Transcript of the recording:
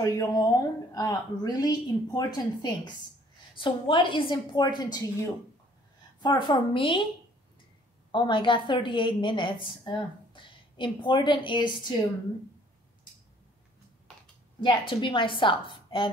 For your own really important things. So what is important to you? For me, oh my God, 38 minutes. Important is to be myself. And